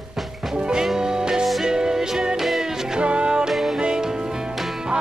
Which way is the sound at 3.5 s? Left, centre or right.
Centre.